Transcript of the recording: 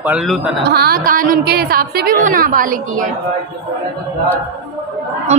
पढ़ लो तना। हाँ, कानून के हिसाब से भी वो नाबालिग ही है। और।